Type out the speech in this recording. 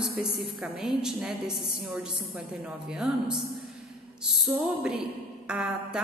Especificamente, né, desse senhor de 59 anos, sobre a